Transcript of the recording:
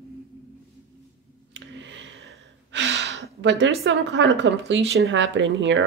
But there's some kind of completion happening here.